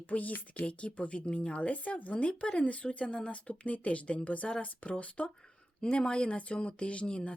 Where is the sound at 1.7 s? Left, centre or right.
Left.